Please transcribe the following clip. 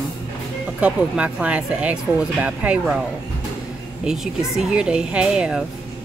A couple of my clients that asked for was about payroll. As you can see here, they have.